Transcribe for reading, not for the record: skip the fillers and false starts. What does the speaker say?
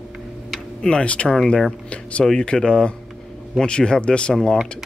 Nice turn there. So you could, once you have this unlocked,